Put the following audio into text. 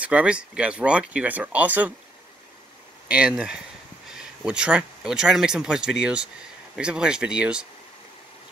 Subscribers, you guys rock. You guys are awesome. And we'll try to make some plush videos. Make some plush videos.